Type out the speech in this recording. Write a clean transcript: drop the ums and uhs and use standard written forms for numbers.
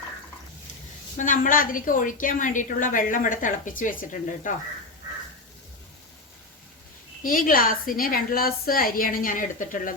അപ്പം നമ്മൾ അതിലേക്ക് ഒഴിക്കാൻ വേണ്ടിയിട്ടുള്ള വെള്ളം ഇവിടെ തിളപ്പിച്ച് വെച്ചിട്ടുണ്ട് കേട്ടോ. ഈ ഗ്ലാസ്സിന് 2 ഗ്ലാസ് അരിയാണ് ഞാൻ എടുത്തിട്ടുള്ളത്.